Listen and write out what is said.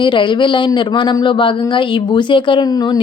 Railway line నిర్మాణంలో భాగంగా ఈ భూసేకరణను.